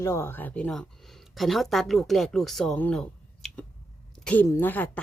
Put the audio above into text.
ล้อค่ะพี่น้อง คันเฮาตัดลูกแรกลูกสองเนาะ ถิ่มนะคะ